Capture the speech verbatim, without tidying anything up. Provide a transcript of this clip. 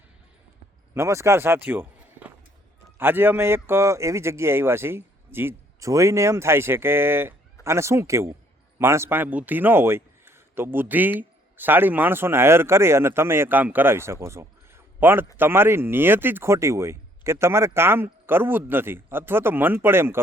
નમસ્કાર સાથીઓ, આજે અમે એક એવી જગ્યાએ આવ્યા છીએ જે જોઈને એમ થાય છે કે આને શું કહેવું. માણસ પાસે બુદ્ધિ ન હોય તો બુદ્ધિશાળી માણસોને હાયર કરી અને તમે એ કામ કરાવી શકો છો, પણ તમારી નિયતિ જ ખોટી હોય કે તમારે કામ કરવું જ નથી અથવા તો મન પડે એમ કરવું.